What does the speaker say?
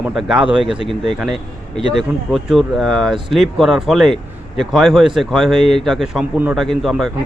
এমনটা গাদ হয়ে গেছে। কিন্তু এখানে এই যে দেখুন প্রচুর স্লিপ করার ফলে যে ক্ষয় হয়েছে, ক্ষয় হয়ে এটাকে সম্পূর্ণটা কিন্তু আমরা এখন।